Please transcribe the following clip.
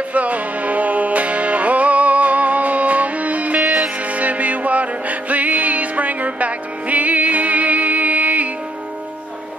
Flow. Mississippi water, please bring her back to me.